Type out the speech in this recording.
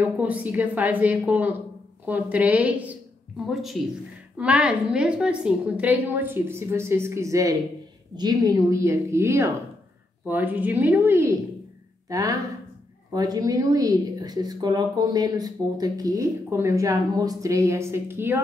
Eu consiga fazer com três motivos. Mas, mesmo assim, com três motivos, se vocês quiserem diminuir aqui, ó, pode diminuir, tá? Pode diminuir. Vocês colocam menos ponto aqui, como eu já mostrei essa aqui, ó.